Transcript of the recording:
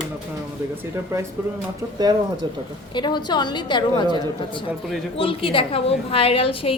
আপনারা আমাদের কাছে। এটা প্রাইস পড়বে মাত্র 13,000 টাকা। এটা হচ্ছে অনলি 13,000 টাকা। তারপরে এই যে কলকি দেখাবো, ভাইরাল সেই।